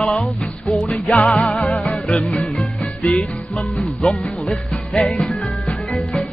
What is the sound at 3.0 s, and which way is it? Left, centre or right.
Music, centre.